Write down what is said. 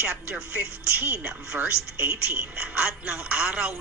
Chapter 15 verse 18. At ng araw